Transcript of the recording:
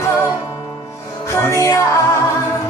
Honey, I'm.